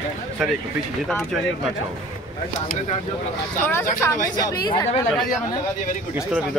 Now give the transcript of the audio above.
Sir एक पीछे, जितना पीछे आएंगे उतना अच्छा होगा। थोड़ा सा सामने से प्लीज। लगा दिया मैंने। इस तरफ इधर।